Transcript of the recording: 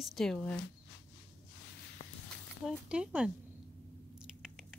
Doing? What you doing?